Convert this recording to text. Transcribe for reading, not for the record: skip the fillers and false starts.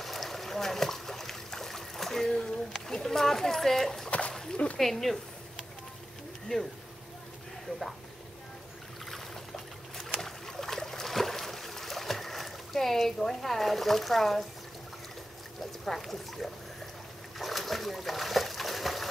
1, 2, keep them opposite. Okay, new. New. Go back. Okay, go ahead, go across. Let's practice here. Put your ear down.